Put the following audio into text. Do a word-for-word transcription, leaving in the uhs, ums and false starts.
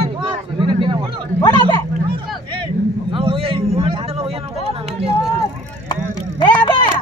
ನಾನು.